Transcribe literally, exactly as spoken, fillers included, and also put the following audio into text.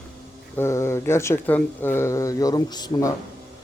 Ee, gerçekten e, yorum kısmına.